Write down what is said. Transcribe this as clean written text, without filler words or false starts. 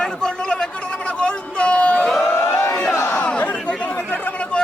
Edukondala Venkataramana Govinda! Edukondala Venkataramana.